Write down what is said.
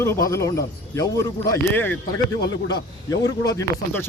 బాధలో ఉన్నారు. ఎవరు కూడా ఏ తరగతి వాళ్ళు కూడా ఎవరు కూడా దీంట్లో సంతోషం.